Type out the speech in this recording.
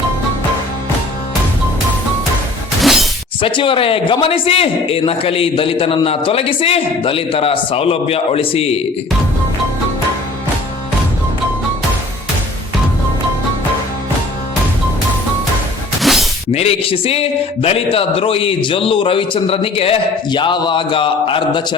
ಸಚಿವರೇ ಗಮನಿಸಿ, ಈ ನಕಲಿ ದಲಿತನನ್ನ ತೊಲಗಿಸಿ, ದಲಿತರ ಸೌಲಭ್ಯ ಉಳಿಸಿ. ನಿರೀಕ್ಷಿಸಿ, ದಲಿತ ದ್ರೋಹಿ ಜೊಲ್ಲು ರವಿಚಂದ್ರನಿಗೆ ಯಾವಾಗ ಅರ್ಧ.